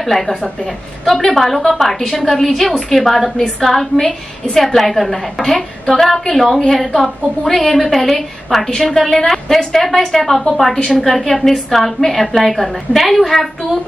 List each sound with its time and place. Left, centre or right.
0.1 s a woman's voice: centre
7.4 s a woman's voice: centre